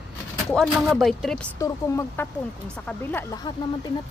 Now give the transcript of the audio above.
Kuan, mga bay, thrift store kung magtapon. Kung sa kabila, lahat naman.